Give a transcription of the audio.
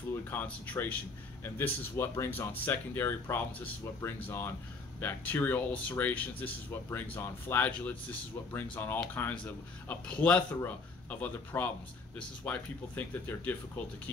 Fluid concentration. And this is what brings on secondary problems. This is what brings on bacterial ulcerations. This is what brings on flagellates. This is what brings on all kinds of a plethora of other problems. This is why people think that they're difficult to keep.